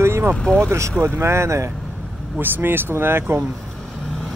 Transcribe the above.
Ima podršku od mene u smislu nekom.